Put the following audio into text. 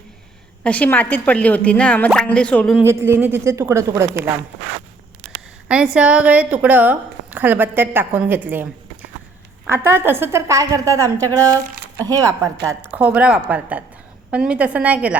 अशी मातीत पडली होती ना, मग चांगली सोलून घेतली आणि तिचे तुकडं तुकडं केलं आणि सगळे तुकडं खलबत्त्यात टाकून घेतले. आता तसं तर काय करतात आमच्याकडं, हे वापरतात, खोबरा वापरतात, पण मी तसं नाही केला.